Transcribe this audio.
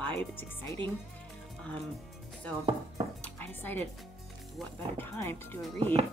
Vibe. It's exciting. So I decided what better time to do a read.